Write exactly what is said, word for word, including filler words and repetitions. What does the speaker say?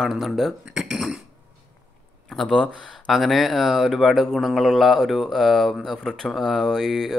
കാണുന്നുണ്ട്. അപ്പോൾ അങ്ങനെ ഒരുപാട് ഗുണങ്ങളുള്ള ഒരു വൃക്ഷം ഈ.